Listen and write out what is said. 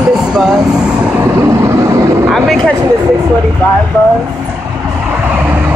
This bus. I've been catching the 645 bus.